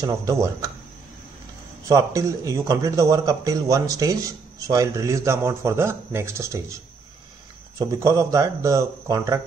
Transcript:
Of the work. So up till you complete the work up till one stage, so I'll release the amount for the next stage. So because of that, the contractor